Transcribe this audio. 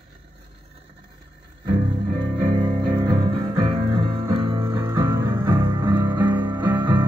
(no speech)